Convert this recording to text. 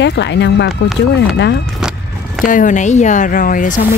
Cát lại nè ông bà cô chú nè, đó. Chơi hồi nãy giờ rồi, rồi xong.